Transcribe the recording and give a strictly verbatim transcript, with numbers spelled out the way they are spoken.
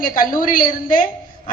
கல்லூரியில இருந்தே.